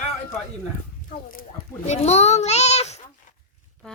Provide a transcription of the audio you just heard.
ไอ้ปลาอิ่มนะ 1 โมงแล้ว.